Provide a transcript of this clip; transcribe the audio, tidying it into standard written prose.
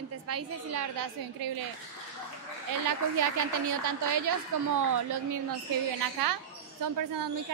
Países y la verdad ha sido increíble la acogida que han tenido tanto ellos como los mismos que viven acá. Son personas muy